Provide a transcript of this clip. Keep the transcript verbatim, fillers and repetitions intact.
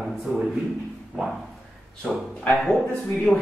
Answer will be one. So I hope this video